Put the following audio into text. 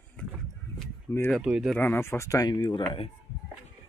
मेरा तो इधर आना फर्स्ट टाइम ही हो रहा है।